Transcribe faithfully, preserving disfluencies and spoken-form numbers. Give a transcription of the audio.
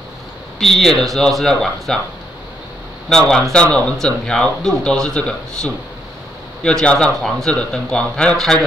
毕业的时候是在晚上，那晚上呢，我们整条路都是这个树，又加上黄色的灯光，它又开得。